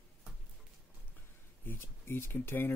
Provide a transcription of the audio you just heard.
Each container.